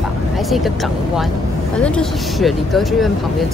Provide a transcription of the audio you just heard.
吧，还是一个港湾，反正就是雪梨歌剧院旁边。